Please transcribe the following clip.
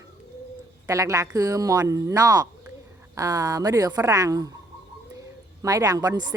แต่หลักๆคือหม่อนนอก มะเดื่อฝรั่ง ไม้ด่างบอน